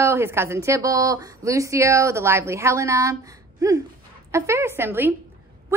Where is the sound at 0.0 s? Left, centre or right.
Centre.